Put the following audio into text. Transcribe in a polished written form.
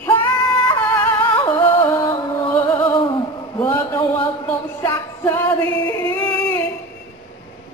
Oh, wag na wag mong sasabihin.